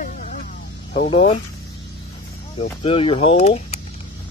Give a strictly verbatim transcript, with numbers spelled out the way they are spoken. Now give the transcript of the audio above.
Hold on. You'll fill your hole.